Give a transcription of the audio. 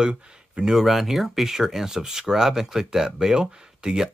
If you're new around here, be sure and subscribe and click that bell to get